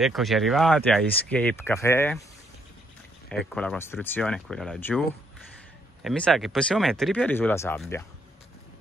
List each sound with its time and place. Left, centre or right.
0.0 s speech: centre
3.3 s speech: centre
6.0 s speech: centre